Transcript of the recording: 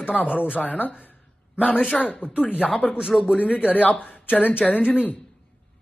इतना भरोसा है ना, मैं हमेशा तो यहां पर कुछ लोग बोलेंगे कि अरे आप चैलेंज ही नहीं।